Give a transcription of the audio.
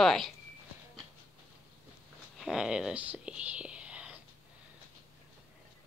Alright, let's see here.